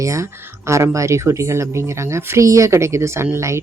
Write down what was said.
ஆரம்ப அறிகுறிகள் அப்படிங்கிறாங்க. ஃப்ரீயாக கிடைக்குது சன்லைட்.